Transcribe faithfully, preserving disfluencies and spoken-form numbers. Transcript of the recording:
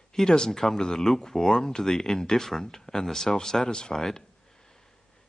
He doesn't come to the lukewarm, to the indifferent, and the self-satisfied.